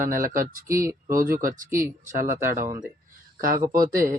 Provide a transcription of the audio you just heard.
నెల ఖర్చుకి, రోజు ఖర్చుకి చాలా తేడా ఉంది. కాకపోతే.